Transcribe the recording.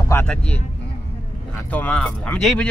औकात जी। हाँ, तो मां हम यही।